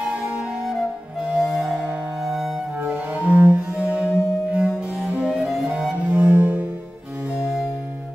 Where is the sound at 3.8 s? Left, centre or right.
Right.